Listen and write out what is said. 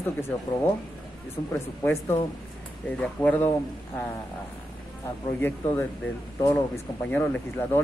Que se aprobó es un presupuesto de acuerdo al proyecto de todos mis compañeros legisladores.